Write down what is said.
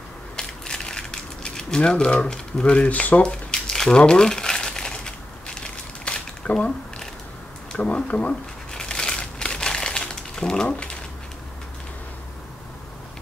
Yeah, they are very soft rubber. Come on, come on, come on. Come on out.